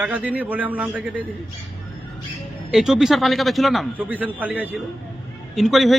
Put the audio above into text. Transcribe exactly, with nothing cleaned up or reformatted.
টাকা দিইনি বলে আমার নামটা কেটে দিয়েছি। এই চব্বিশের তালিকাতে ছিল নাম? চব্বিশের তালিকায় ছিল। ইনকোয়ারি হয়ে।